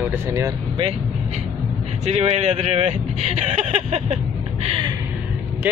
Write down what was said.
Udah senior. B. Sini B, lihat deh B.